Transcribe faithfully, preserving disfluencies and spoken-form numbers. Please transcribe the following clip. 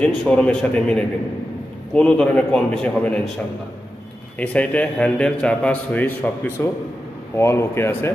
শোরুমের সাথে মিলেবেন, কোনো ধরনের কম বেশি হবে না ইনশাল্লাহ। এই সাইডে হ্যান্ডেল, চাপা, সুইচ সব কিছু অল ওকে আছে।